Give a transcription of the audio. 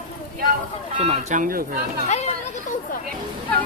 就买姜就可以了。还有那个豆子。